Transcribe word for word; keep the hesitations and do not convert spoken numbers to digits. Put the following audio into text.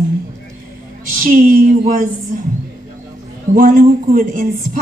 She was one who could inspire.